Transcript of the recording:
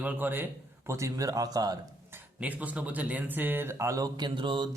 করে প্রতিবিম্বের আকার। নেক্সট প্রশ্ন বলছে লেন্সের আলোক কেন্দ্র।